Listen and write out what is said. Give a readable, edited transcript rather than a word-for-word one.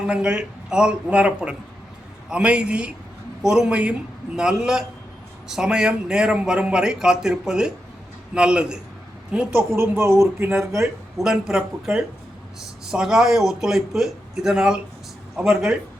காரணங்களால் உணரப்படும். அமைதி, பொறுமையும் நல்ல சமயம் நேரம் வரும் வரை காத்திருப்பது நல்லது. மூத்த குடும்ப உறுப்பினர்கள், உடன்பிறப்புகள் சகாய ஒத்துழைப்பு, இதனால் அவர்கள்.